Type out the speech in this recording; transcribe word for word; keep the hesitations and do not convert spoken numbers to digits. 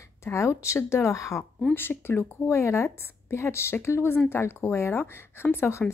تعاود تشد روحها، ونشكلو كويرات بهذا الشكل. الوزن تاع الكويره خمسة وخمسين.